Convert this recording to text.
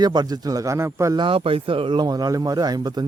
ബഡ്ജറ്റിനുള്ള, കാരണം ഇപ്പോൾ എല്ലാ പൈസ ഉള്ള മുതലാളിമാരും 55